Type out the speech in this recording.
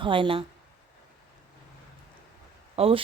হয় না। অবশ্যই।